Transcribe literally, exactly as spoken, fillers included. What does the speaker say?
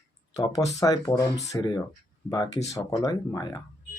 তপস্যাই পরম শ্রেয়, বাকি সকলই মায়া।